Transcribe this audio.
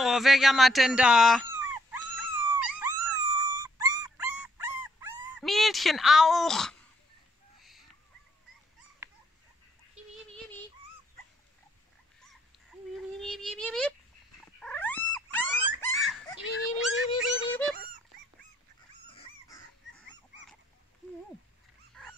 Oh, wer jammert denn da? Mielchen auch.